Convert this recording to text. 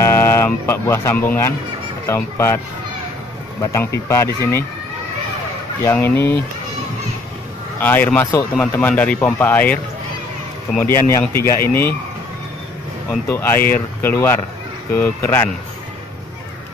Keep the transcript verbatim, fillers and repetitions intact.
Empat buah sambungan atau empat batang pipa di sini. Yang ini air masuk teman-teman dari pompa air. Kemudian yang tiga ini untuk air keluar ke keran.